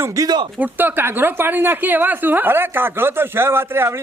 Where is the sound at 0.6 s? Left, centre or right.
Right.